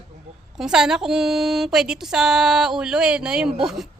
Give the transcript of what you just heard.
Kung sana kung pwede to sa ulo eh, no? Yung buhok.